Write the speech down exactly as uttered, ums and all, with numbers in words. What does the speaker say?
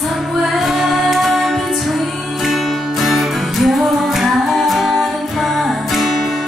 Somewhere between your heart and mine.